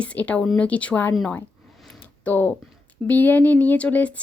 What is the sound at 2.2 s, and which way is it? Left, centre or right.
A woman's voice, left.